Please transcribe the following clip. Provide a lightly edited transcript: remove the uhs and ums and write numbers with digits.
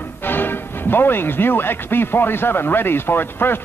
Boeing's new XB-47 readies for its first